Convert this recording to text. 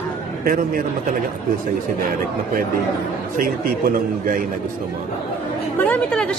Pero meron ba talaga appeal sa'yo si Derek na pwedeng siya yung tipo ng guy na gusto mo? Marami talaga.